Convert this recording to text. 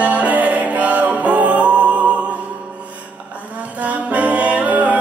誰かをあなた目。